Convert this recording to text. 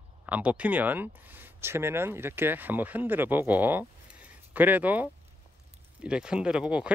안 뽑히면 처음에는 이렇게 한번 흔들어 보고, 그래도 이렇게 흔들어 보고.